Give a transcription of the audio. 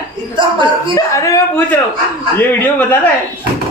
इतना मारूंगी। अरे मैं पूछ रहा हूँ, ये वीडियो बताना है।